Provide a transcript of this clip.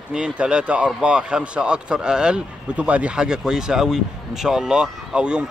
2 3 4 5، أكتر أقل، بتبقى دي حاجة كويسة قوي ان شاء الله. أو يوم.